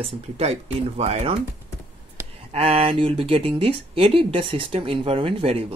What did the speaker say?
Simply type environ and you will be getting this edit the system environment variable.